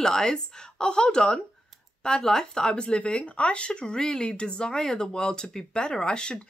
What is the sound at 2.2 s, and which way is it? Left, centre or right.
Speech, left.